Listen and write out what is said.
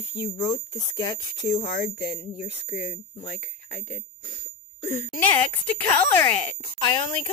If you wrote the sketch too hard, then you're screwed, like I did. Next, color it! I only